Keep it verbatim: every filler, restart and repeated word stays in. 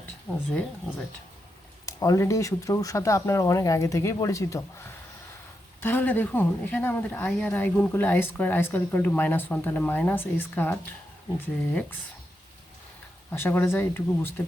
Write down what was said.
J Z. Already এই সূত্রর সাথে আপনারা অনেক আগে থেকেই পরিচিত। তাহলে দেখুন, এখানে আমাদের I R I গুণ করলে I square, I square equal to minus one, তাহলে minus h cut J X. আশা করা যায় এটুকু বুঝতে।